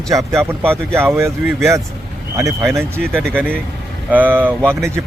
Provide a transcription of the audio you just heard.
हप्ते आपण पाहतो की अवाजवी व्याज आणि फायनान्सची त्या ठिकाणी वागण्याची.